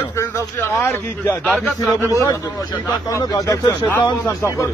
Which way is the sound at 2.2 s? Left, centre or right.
Left.